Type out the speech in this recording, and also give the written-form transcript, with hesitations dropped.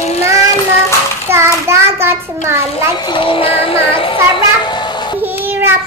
Mano sa dagat, malaki na masarap. Hirap.